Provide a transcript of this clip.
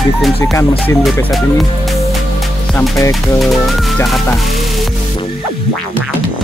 Difungsikan mesin WPZ ini sampai ke Jakarta.